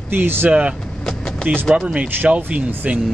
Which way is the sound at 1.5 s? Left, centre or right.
Right.